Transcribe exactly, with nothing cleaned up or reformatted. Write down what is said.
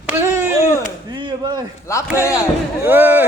ดีไป รับเลยอ่ะ เอ้ย